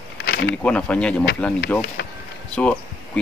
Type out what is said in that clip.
Nilikuwa nafanyia jamaa fulani job, so.